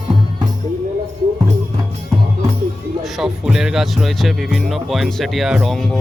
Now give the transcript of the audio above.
সব ফুলের গাছ রয়েছে, বিভিন্ন পয়েন্টসেটিয়া, রঙ্গ।